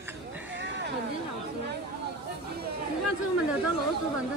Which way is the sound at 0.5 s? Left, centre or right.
Right.